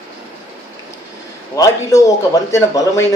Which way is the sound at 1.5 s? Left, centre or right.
Centre.